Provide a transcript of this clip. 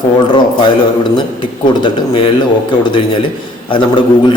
ഫോൾഡറോ ഫയലോ ഇവിടുന്ന് ടിക്ക് കൊടുത്തിട്ട് മേളിൽ ഓക്കെ കൊടുത്തു കഴിഞ്ഞാൽ അത് നമ്മുടെ ഗൂഗിൾ.